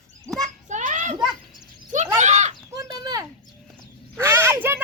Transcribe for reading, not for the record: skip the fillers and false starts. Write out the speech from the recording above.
બુધા. સાહેબ. બુધા. છોકરા, કોણ તમે? આ જે.